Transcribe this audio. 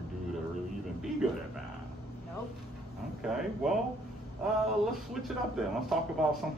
Do to really even be good at math. Nope. Okay, well, let's switch it up then. Let's talk about something.